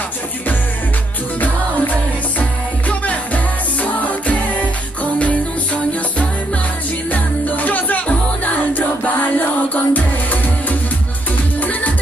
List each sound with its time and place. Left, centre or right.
7.1 s music: left